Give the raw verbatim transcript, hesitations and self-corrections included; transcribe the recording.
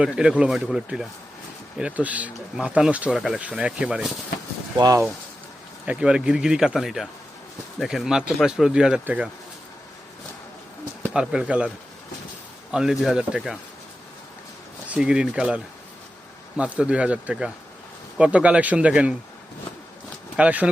এটা খোলো, এটা খোলো, এটা এটা তো মাথা নষ্ট করা কালেকশন একেবারে। ওয়াও, একেবারে গিরগিরি কাতান এটা। দেখেন, মাত্র প্রাইস পড়বে দুই হাজার টাকা। Purple colour, only দুই হাজার টাকা। Sea green colour, মাত্র দুই হাজার টাকা। কত কালেকশন দেখেন, কালেকশন।